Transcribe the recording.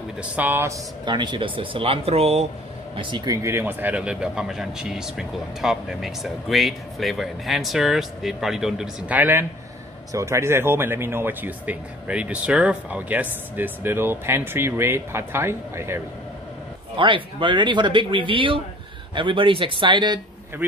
With the sauce, garnish it as a cilantro. My secret ingredient was add a little bit of Parmesan cheese sprinkled on top. That makes a great flavor enhancers. They probably don't do this in Thailand. So try this at home and let me know what you think. Ready to serve our guests this little pantry raid pad thai by Harry. All right, we're ready for the big reveal. Everybody's excited.